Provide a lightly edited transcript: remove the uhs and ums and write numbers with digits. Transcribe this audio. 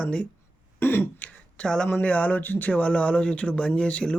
చాలామంది ఆలోచించే వాళ్ళు ఆలోచించుడు బంద్ చేసిళ్ళు.